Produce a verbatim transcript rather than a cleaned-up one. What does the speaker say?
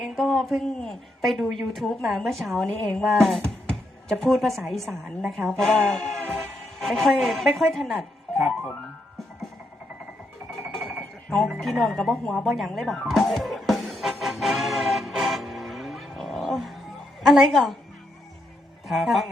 เองก็เพิ่งไปดู YouTube มาเมื่อเช้านี้เองว่าจะพูดภาษาอีสานนะคะ เพราะว่าไม่ค่อยไม่ค่อยถนัด ครับผม เอาพี่น้องกับบ่หัวบ่หยังเลยบอกอ๋ออะไรก่อน ถ้าฟัง